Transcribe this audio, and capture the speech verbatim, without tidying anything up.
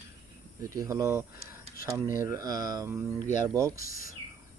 এটি হলো সামনের গিয়ার বক্স।